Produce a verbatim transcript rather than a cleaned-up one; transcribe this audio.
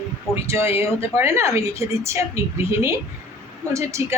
পরিচয় এ হতে পারে না, আমি লিখে দিচ্ছি আপনি গৃহিণী। বলছে ঠিক।